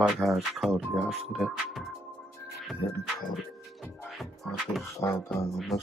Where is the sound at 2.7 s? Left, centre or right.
Centre.